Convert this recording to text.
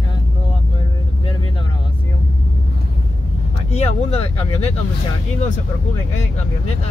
No va a poder ver bien la grabación. Aquí abunda de camionetas, muchachos. Aquí no se preocupen, hay camionetas.